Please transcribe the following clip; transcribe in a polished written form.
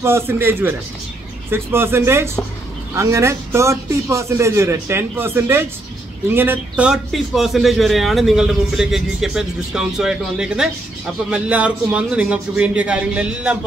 Percentage വരെ, 6%, അങ്ങനെ 30% വരെ, 10%, ഇങ്ങനെ 30% വരെയാണ് നിങ്ങളുടെ മുമ്പിലേക്ക് GK pets ഡിസ്കൗണ്ട്സുമായിട്ട് വന്നേക്കുന്നത്. അപ്പം എല്ലാവർക്കും വന്ന് നിങ്ങൾക്ക് വേണ്ടിയ കാര്യങ്ങളെല്ലാം.